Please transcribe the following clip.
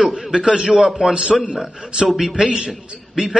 Because you are upon sunnah. So be patient. Be patient.